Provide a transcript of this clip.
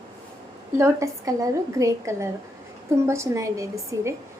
Lotus colour, grey colour, ತುಂಬ ಚೆನ್ನಾಗಿದೆ ಇದು ಸೀರೆ.